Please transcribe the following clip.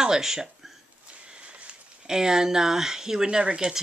Scholarship. And he would never get to